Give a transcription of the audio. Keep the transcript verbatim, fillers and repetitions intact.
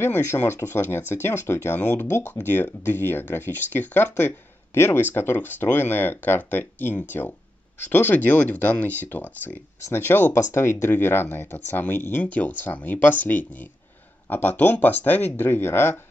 Проблема еще может усложняться тем, что у тебя ноутбук, где две графических карты, первая из которых встроенная карта Intel. Что же делать в данной ситуации? Сначала поставить драйвера на этот самый Intel, самые последние, а потом поставить драйвера.